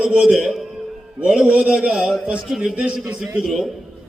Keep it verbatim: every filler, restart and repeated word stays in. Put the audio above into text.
ಹೋದೆ. ಒಳಗೆ ಹೋದಾಗ ಫಸ್ಟ್ ನಿರ್ದೇಶಕರು ಸಿಕ್ಕಿದ್ರು.